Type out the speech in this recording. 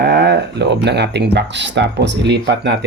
Loob ng ating box. Tapos ilipat natin.